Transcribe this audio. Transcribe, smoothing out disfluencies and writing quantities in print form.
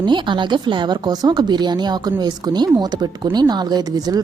అలాగే ఫ్లేవర్ కోసం ఒక బిర్యానీ ఆకును వేసుకుని మూత పెట్టుకుని 4-5 విజిల్.